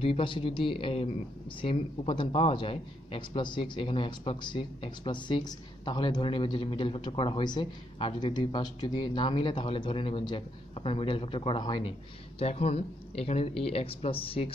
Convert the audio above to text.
দুই পাশে যদি সেম উপাদান পাওয়া যায়, x plus 6, এখানে x plus 6, x plus 6, তাহলে ধরে নেবেন যে মিডল ফ্যাক্টর করা হয়েছে। আর যদি দুই পাশ যদি না মিলে, তাহলে ধরে নেবেন যে আপনার মিডল ফ্যাক্টর করা হয়নি। তো এখন এখানে এই এক্স প্লাস 6।